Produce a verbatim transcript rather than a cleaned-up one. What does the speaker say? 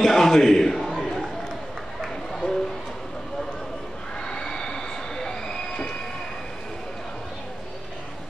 Ahi.